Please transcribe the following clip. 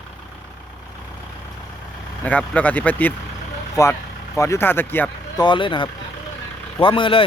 นะครับ แล้วก็สิไปติด ฟอร์ดยุทธาตะเกียบต่อเลยนะครับ ขวามือเลย